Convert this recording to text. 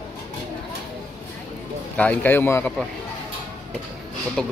Kain kayo mga kapa.